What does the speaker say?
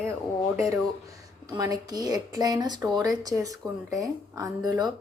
ఓడరు మనకి ఎట్లయినా స్టోరేజ్ చేసుకుంటే అందులో.